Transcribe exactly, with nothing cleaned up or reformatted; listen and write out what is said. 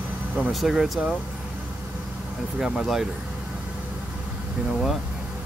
Got my cigarettes out, and I forgot my lighter. You know what?